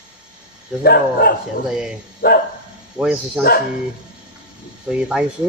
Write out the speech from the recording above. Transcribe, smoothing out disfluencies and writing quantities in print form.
就是说现在我也是想起最担心。